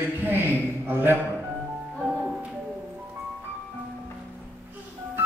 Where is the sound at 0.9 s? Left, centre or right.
Right.